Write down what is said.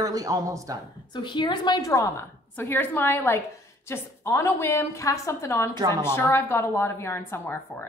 Almost done. So here's my drama. So here's my, like, just on a whim, cast something on, because I'm sure I've got a lot of yarn somewhere for it.